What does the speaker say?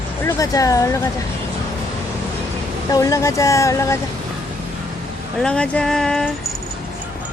올라가자, 올라가자. 자, 올라가자, 올라가자. 올라가자.